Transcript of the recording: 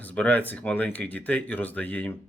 Збирає цих маленьких дітей і роздає їм.